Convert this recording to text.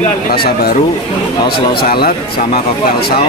Rasa baru, coleslaw salad sama cocktail saus.